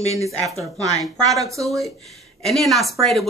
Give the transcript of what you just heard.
Minutes after applying product to it. And then I sprayed it with